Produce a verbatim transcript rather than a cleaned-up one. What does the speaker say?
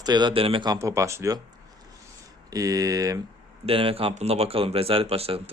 Haftaya da deneme kampı başlıyor. Ee, deneme kampında bakalım. Rezalet başladım.